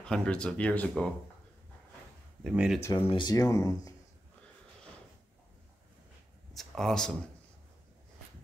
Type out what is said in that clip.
Hundreds of years ago. They made it to a museum and it's awesome.